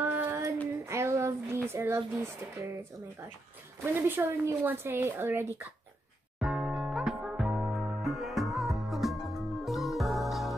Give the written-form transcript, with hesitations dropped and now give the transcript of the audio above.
I love these stickers. Oh my gosh. I'm gonna be showing you once I already cut them.